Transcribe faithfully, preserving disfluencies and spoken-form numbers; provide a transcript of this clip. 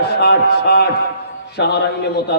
ষাট ষাট শাহরাইনে।